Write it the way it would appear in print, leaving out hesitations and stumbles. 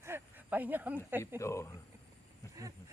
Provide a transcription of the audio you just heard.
ไปยามใด 10 โต